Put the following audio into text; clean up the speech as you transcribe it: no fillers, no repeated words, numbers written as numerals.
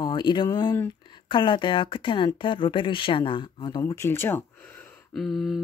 이름은 칼라데아 크테난타 로베르시아나. 너무 길죠?